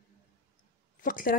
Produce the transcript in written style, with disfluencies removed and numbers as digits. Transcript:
الوقت اللي.